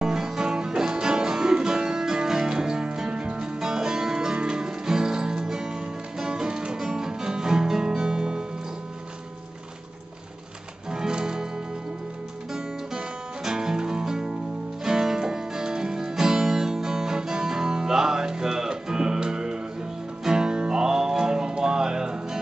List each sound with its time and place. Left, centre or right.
0.0 s music: centre
10.9 s music: centre